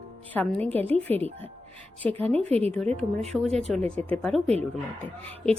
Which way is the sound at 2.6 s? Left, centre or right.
Centre.